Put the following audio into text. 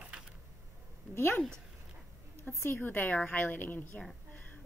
The end. Let's see who they are highlighting in here.